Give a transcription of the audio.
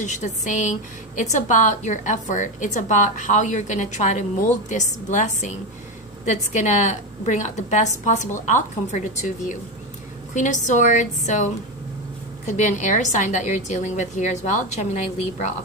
That's saying it's about your effort. It's about how you're going to try to mold this blessing that's going to bring out the best possible outcome for the two of you. Queen of Swords, so could be an air sign that you're dealing with here as well. Gemini, Libra,